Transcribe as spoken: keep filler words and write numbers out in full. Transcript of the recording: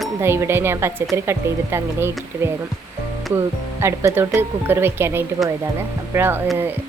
ഇതാ ഇവിടെ ഞാൻ പച്ചക്കറി കട്ട് ചെയ്തിട്ട് അങ്ങനെ ഇട്ടിട്ട് വേഗം അടുപ്പത്തോട്ട് കുക്കർ വെക്കാനായിട്ട് പോയതാണ്. അപ്പോഴാ.